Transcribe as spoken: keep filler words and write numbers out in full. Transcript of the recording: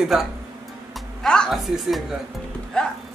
That. Ah. I see the same time. Ah.